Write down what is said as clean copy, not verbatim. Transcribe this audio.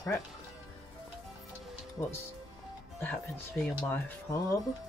Prep. What's happened to be on my farm.